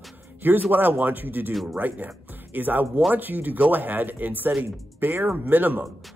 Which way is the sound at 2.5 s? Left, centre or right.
Right.